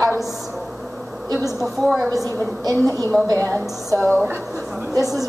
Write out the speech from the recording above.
It was before I was even in the emo band, so this is